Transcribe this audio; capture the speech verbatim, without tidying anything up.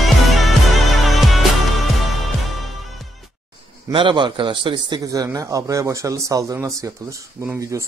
Merhaba arkadaşlar, istek üzerine Abra'ya başarılı saldırı nasıl yapılır? Bunun videosu.